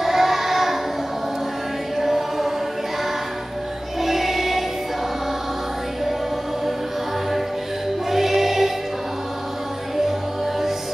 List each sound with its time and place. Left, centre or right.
0.0 s child singing: centre
2.0 s chant: centre
4.0 s music: centre
8.1 s music: centre